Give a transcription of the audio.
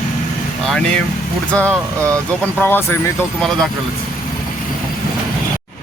आणि पुढचा जो पण प्रवास आहे मी तो तुम्हाला दाखवेलच.